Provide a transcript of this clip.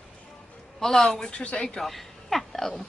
Hallo, ik zit eten. Ja, daarom.